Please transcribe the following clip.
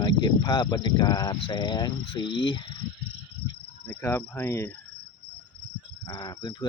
เก็บภาพบรรยากาศแสงสี นะครับให้ เพื่อนๆ